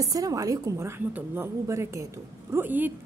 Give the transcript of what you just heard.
السلام عليكم ورحمة الله وبركاته. رؤية.